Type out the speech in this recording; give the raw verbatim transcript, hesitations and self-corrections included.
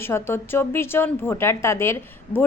শত চব্বিশ জন ভোটার তাদের।